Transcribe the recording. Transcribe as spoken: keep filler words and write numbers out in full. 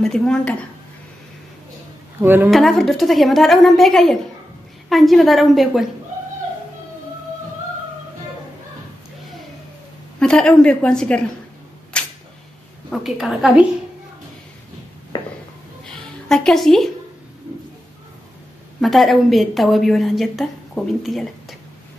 Mati waan kana. Walumaa. Kanaaf hordoftoota kee mataa dha'uu nan beekaa jedhe. Anji mataa dha'uun beeku ani. Mataa dha'uun beeku waan si garramu. Okey, kana qabi. Akkasii mataa dha'uun beektaa wabii naan jettan koomintii jalatti.